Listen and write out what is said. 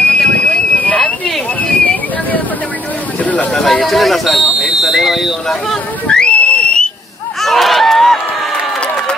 Échale la sal ahí, échale la sal. Ahí el salero ahí, hola.